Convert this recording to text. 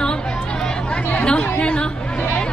เนาะ เนาะแม่เนาะ